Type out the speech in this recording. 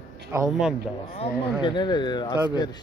Alman da aslında. Alman genel asker.